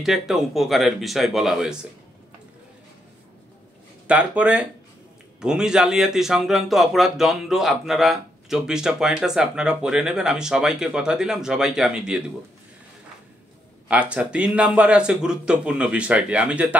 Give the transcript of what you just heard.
এটা একটা উপকারের বিষয় বলা হয়েছে। তারপরে ভূমি জালিয়াতি সংক্রান্ত অপরাধ দণ্ড, আপনারা 24টা পয়েন্ট আছে, আপনারা পড়ে নেবেন। আমি সবাইকে কথা দিলাম, সবাইকে আমি দিয়ে দিব। আচ্ছা, 3 নম্বরে আছে গুরুত্বপূর্ণ বিষয়টি, আমি যে